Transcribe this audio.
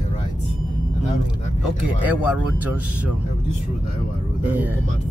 Right. And that road, that be Okay, Ewa Road Junction. This road, na Ewa Road. Yeah. Come out.